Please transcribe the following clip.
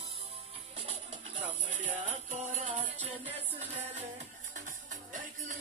तांबड्या कोराचें न्हेसलेलें.